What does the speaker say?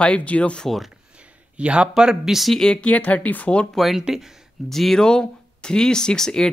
504। यहाँ पर BCA की है 34.0368।